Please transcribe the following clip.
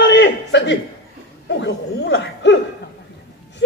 里？三弟，不可胡来。哼。